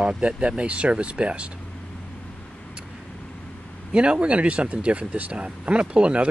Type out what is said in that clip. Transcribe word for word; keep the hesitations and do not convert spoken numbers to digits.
That, that may serve us best. You know, we're gonna do something different this time. I'm gonna pull another